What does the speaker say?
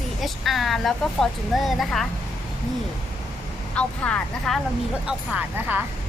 CHR แล้วก็ Fortuner นะคะ นี่ เอาผาดนะคะ เรามีรถเอาผาดนะคะ